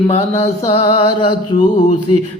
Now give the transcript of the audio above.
మనసార చూసి.